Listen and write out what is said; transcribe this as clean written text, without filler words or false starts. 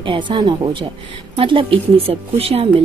ऐसा ना हो जाए। मतलब इतनी सब खुशियां मिल।